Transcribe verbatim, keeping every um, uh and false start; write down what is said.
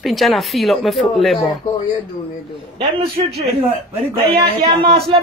Pinch and I feel up my foot labor. How you do me do. Then Miss Richie. When you yeah, yeah, mass.